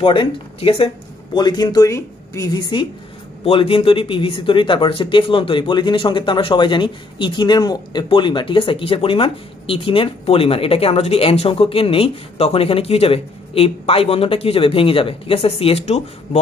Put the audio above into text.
Important, ঠিক আছে? Polythene তৈরি, পিভিসি, পলিথিন তৈরি, পিভিসি তৈরি, তারপর হচ্ছে টেফলন তৈরি। পলিথিনের সংকেত আমরা সবাই জানি, ইথিনের পলিমার, ঠিক আছে? কিসের পলিমার? ইথিনের পলিমার। এটাকে আমরা যদি এন সংখ্যকের নেই তখন এখানে কি হয়ে যাবে? এই পাই বন্ধনটা কি হয়ে যাবে? ভেঙে যাবে, ঠিক আছে? CS2।